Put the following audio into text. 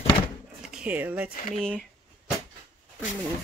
Okay, let me remove.